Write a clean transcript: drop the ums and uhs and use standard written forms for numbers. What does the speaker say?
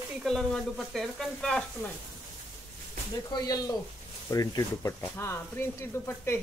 Colour में दुपट्टे और कंट्रास्ट में देखो येलो प्रिंटेड दुपट्टा। हाँ, प्रिंटेड दुपट्टे।